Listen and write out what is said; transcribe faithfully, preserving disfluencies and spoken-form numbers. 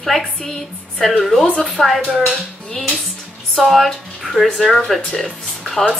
Flax Seeds, Cellulose Fiber, Yeast, Salt, Preservatives,